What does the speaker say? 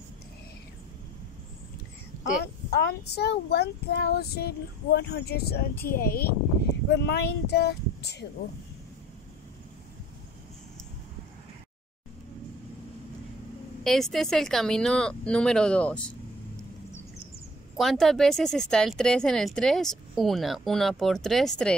Answer 1178, remainder 2. Este es el camino número 2. ¿Cuántas veces está el 3 en el 3? Una. 1 por 3, 3.